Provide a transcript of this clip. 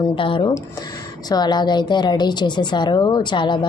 ఉంటారు. సో అలాగైతే రెడీ చేసేసారు. చాలా బాగా.